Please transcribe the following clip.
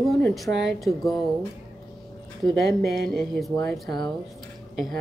We're going to try to go to that man and his wife's house and have.